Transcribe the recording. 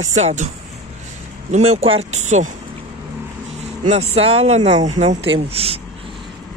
Assado. No meu quarto só. Na sala não, não temos.